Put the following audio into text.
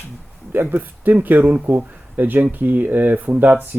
Jakby w tym kierunku dzięki fundacji.